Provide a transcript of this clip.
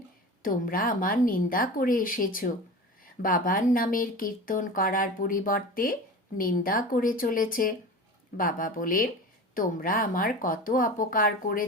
তোমরা আমার নিন্দা করে এসেছ। বাবার নামের কীর্তন করার পরিবর্তে নিন্দা করে চলেছে। বাবা বলেন, তোমরা আমার কত অপকার করে।